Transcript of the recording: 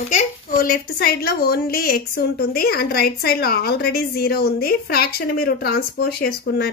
Okay, so left సైడ్లో only X ఉంటుంది and right సైడ్లో ఆల్రెడీ 0 ఉంది. ఫ్రాక్షన్ మీరు ట్రాన్స్పోజ్ చేసుకున్నట్లయితే.